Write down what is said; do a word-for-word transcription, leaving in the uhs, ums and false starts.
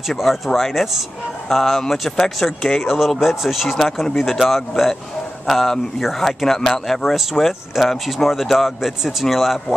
Of arthritis, um, which affects her gait a little bit, so she's not gonna be the dog that um, you're hiking up Mount Everest with. Um, she's more the dog that sits in your lap.